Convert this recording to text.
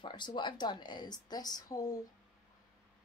So what I've done is this whole